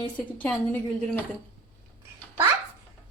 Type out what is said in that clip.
Neyse ki kendini güldürmedin. Bak.